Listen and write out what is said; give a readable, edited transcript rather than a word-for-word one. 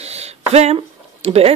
ובעצם